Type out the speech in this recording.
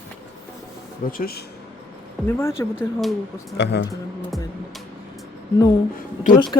Бачиш? Не бачу, бо ти ж голову поставив, що не було видно. Ну, Тут трошки.